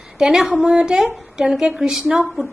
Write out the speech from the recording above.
তেনে সময়তে তেওঁলোকে কৃষ্ণক।